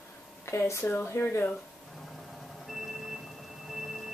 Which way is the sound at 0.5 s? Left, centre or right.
Left.